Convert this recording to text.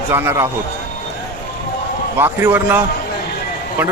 जाणार आहोत. वाखरीवरनं.